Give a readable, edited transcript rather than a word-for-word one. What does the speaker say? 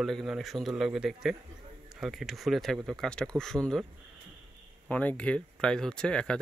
কিন্তু অনেক সুন্দর লাগবে দেখতে, হালকা একটু ফুলে থাকবে। তো কাজটা খুব সুন্দর, অনেক ঘের। প্রাইস হচ্ছে 1000।